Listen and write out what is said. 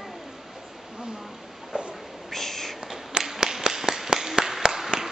Mama.